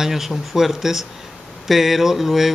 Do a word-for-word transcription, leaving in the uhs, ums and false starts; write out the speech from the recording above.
Años son fuertes, pero luego.